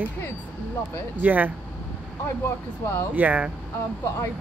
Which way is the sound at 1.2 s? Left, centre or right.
Centre.